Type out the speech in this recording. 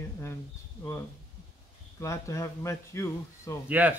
And glad to have met you. So yes.